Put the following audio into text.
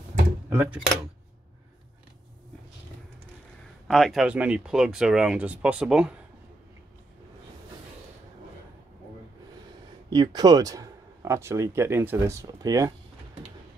Electric plug. I like to have as many plugs around as possible. You could actually get into this up here.